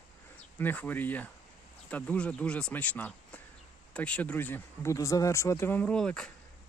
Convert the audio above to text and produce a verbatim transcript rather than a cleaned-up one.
Не хворіє та дуже-дуже смачна. Так що, друзі, буду завершувати вам ролик.